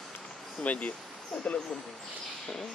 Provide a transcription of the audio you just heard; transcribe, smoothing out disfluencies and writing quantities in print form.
មិនទៀតទៅលើកមុន។